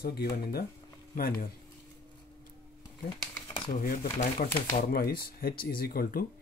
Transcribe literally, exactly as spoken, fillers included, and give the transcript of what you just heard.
Given in the manual. Okay, so here the Planck constant formula is H is equal to